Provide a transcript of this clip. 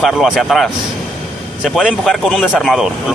Empujarlo hacia atrás. Se puede empujar con un desarmador.